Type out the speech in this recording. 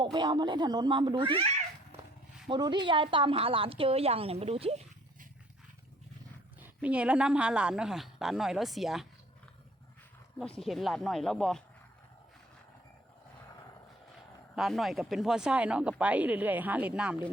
ไม่เอามาเล่นถนนมา มาดูที่ มาดูที่ยายตามหาหลานเจอยังเนี่ย มาดูที่ ไม่ไงแล้วนำหาหลานเนาะค่ะ หลานหน่อยแล้วเสีย เราสิเห็นหลานหน่อยแล้วบอ หลานหน่อยก็เป็นพ่อชายเนาะ ก็ไปเรื่อยๆ หาเล่นน้ำเล่น